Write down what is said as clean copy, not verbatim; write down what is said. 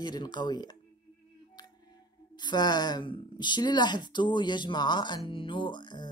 قوية. فالشيء اللي لاحظته يا جماعة أنه.